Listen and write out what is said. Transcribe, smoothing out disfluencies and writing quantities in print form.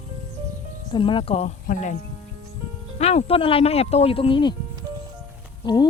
ต้นมะละกอฮอลแลนด์ อ้าวต้นอะไรมาแอบโตอยู่ตรงนี้นี่ โอ้